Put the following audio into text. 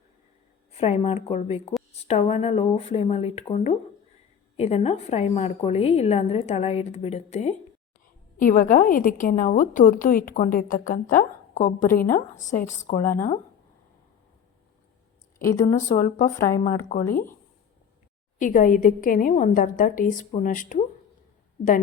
Fry ಮಾಡ್ಕೊಳ್ಬೇಕು. ಸ್ಟವನ್ನು low ಫ್ಲೇಮಲ್ಲಿ ಇಟ್ಕೊಂಡು ಇದನ್ನು ಫ್ರೈ ಮಾಡ್ಕೊಳ್ಳಿ, ಇಲ್ಲಾಂದರೆ ತಳ ಹಿಡಿದು ಬಿಡುತ್ತೆ. ಇವಾಗ ಇದಕ್ಕೆ ನಾವು ತುರಿದು ಇಟ್ಕೊಂಡಿರ್ತಕ್ಕಂಥ ಕೊಬ್ಬರಿನ ಸೇರಿಸ್ಕೊಳ್ಳೋಣ. ಇದನ್ನು ಸ್ವಲ್ಪ ಫ್ರೈ ಮಾಡ್ಕೊಳ್ಳಿ. ಈಗ ಇದಕ್ಕೇ ಒಂದು ಅರ್ಧ ಟೀ ಸ್ಪೂನಷ್ಟು.